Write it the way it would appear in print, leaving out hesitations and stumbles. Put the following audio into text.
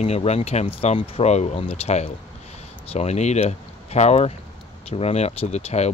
A Runcam Thumb Pro on the tail. So I need a power to run out to the tail.